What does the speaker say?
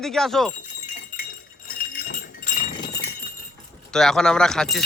এদিকে আসো। তো এখন আমরা খাচ্ছি।